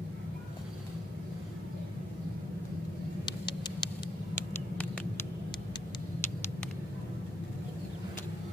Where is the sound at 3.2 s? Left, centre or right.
Centre.